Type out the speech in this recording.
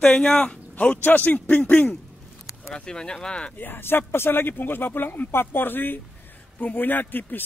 T-nya Hauca sing bing bing. Makasih banyak, Pak. Ya, siap pesan lagi bungkus bawa pulang 4 porsi. Bumbunya dipisah.